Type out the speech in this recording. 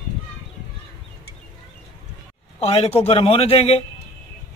Oil को गर्म होने देंगे।